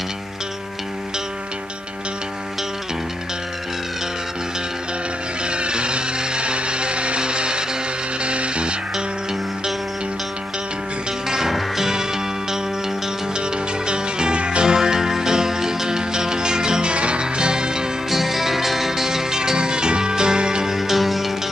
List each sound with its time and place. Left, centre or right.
5.5 s music: right
11.2 s music: centre
13.8 s music: right
16.9 s music: right
18.1 s music: centre; by 20.6 s right
20.6 s music: centre